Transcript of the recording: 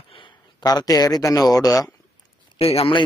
Correct ഏറി തന്നെ ഓടുക. നമ്മൾ.